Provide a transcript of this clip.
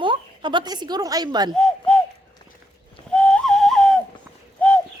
Mo? Kabati siguro ang Ivan.